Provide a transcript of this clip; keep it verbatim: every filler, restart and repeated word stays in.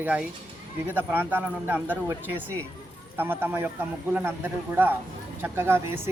జరిగాయి. వివిధ ప్రాంతాల నుండి అందరూ వచ్చేసి తమ తమ యొక్క ముగ్గులను అందరూ కూడా చక్కగా వేసి.